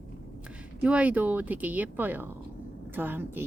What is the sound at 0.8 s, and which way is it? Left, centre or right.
Speech, centre.